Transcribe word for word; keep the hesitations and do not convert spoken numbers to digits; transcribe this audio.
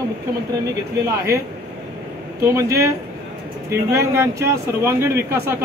मुख्यमंत्र्यांनी घेतलेला आहे, तो म्हणजे दिव्यांगांच्या सर्वांगीण विकासाकरता.